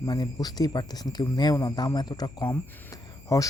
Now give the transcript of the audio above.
মানে বুঝতেই পারতেছেন কেউ নেও না, দাম এতটা কম হওয়ার।